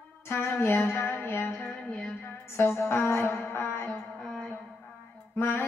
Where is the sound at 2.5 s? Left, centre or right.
Left.